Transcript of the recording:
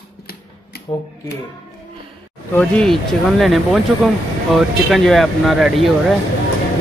Okay. तो जी chicken लेने पहुंच चुका हूँ और चिकन जो है अपना रेडी हो रहा है।